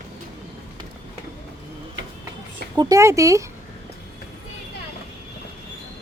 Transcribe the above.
कुठे आहे ती?